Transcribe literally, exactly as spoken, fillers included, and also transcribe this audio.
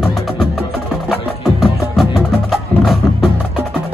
Fifty Commercial, nineteen Austin Haber.